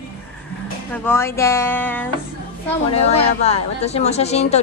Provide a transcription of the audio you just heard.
すごいです。これはやばい。私も写真撮。